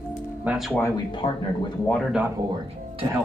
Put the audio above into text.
That's why we partnered with Water.org to help.